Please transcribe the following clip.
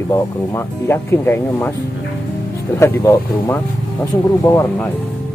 Dibawa ke rumah, yakin kayaknya emas. Setelah dibawa ke rumah, langsung berubah warna ya.